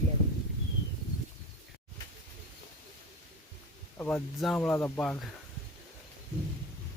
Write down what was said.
बाबा जांभळाचा बाग.